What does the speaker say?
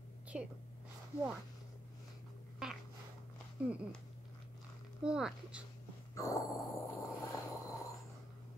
2, 1, launch.